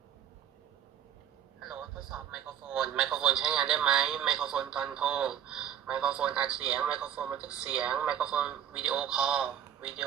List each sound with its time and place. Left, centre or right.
1.6 s a man's voice: centre